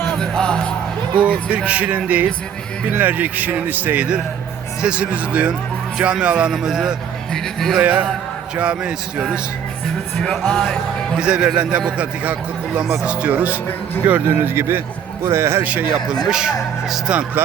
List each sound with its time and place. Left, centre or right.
0.0 s music: centre
1.5 s speech: centre
7.3 s music: centre
7.8 s speech: right
10.2 s music: centre
11.3 s speech: centre; by 15.6 s right
15.6 s speech: centre
16.2 s speech: centre